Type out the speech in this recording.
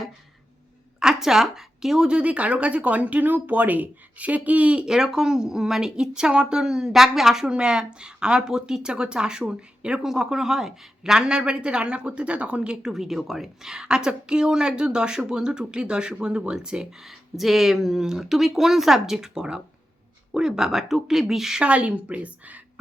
আচ্ছা, কেউ যদি কারোর কাছে কন্টিনিউ পড়ে, সে কি এরকম মানে ইচ্ছা মতন ডাকবে, আসুন ম্যাম আমার পড়তে ইচ্ছা করছে আসুন, এরকম কখনো হয়? রান্নার বাড়িতে রান্না করতে যায় তখন গিয়ে একটু ভিডিও করে। আচ্ছা, কেউ না একজন দর্শক বন্ধু, টুকলির দর্শক বন্ধু বলছে যে তুমি কোন সাবজেক্ট পড়াও? ওরে বাবা, টুকলি বিশাল ইমপ্রেস।